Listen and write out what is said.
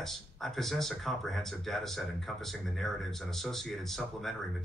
I possess a comprehensive dataset encompassing the narratives and associated supplementary